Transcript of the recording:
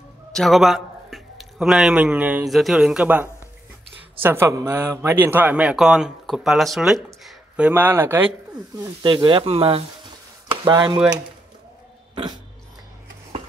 Chào các bạn, hôm nay mình giới thiệu đến các bạn sản phẩm máy điện thoại mẹ con của Panasonic với mã là cái TGF 320.